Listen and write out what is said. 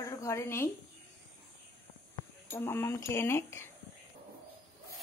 ঘরে নেই, তো মাম্মাম খেয়ে নেক।